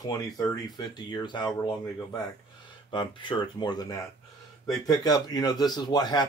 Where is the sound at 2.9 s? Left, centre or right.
Left.